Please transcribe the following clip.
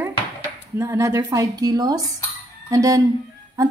Another 5 kilos. And then,